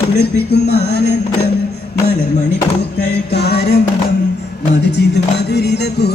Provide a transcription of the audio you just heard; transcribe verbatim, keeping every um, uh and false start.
കുളിർപ്പിക്കും ആനന്ദം, മലർമണി പൂക്കൾ കാരമ്പം, മധുചിന്തു മധുരിത.